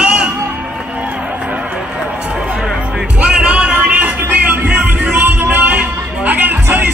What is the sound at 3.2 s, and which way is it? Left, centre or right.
Music, right.